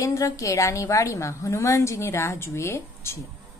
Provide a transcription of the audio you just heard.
કેળાની વાડીમાં હનુમાનજીની રાહ જુએ છે.